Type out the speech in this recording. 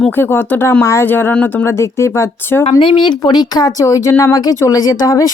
মুখে কতটা মায়া জড়ানো তোমরা দেখতেই পাচ্ছ। সামনেই মেয়ের পরীক্ষা আছে, ওই জন্য আমাকে চলে যেতে হবে।